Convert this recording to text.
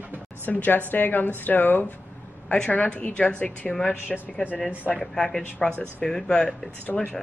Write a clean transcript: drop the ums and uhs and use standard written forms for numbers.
Some Just Egg on the stove. I try not to eat Just Egg too much just because it is like a packaged processed food, but it's delicious.